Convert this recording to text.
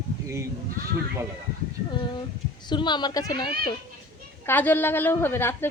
এই সুরমা লাগা। ও, সুরমা আমার কাছে নাই তো, কাজল লাগালেও হবে রাত্রে।